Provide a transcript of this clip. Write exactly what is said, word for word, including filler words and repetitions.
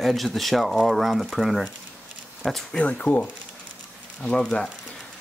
Edge of the shell all around the perimeter. That's really cool. I love that.